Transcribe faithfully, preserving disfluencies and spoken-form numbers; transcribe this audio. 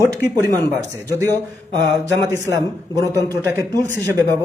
Vote কি পরিমাণ বাড়ছে? যদিও জামাত ইসলাম গণতন্ত্রটাকে টুলস হিসেবে।